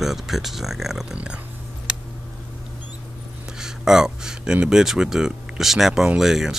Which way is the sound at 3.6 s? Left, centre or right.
Centre.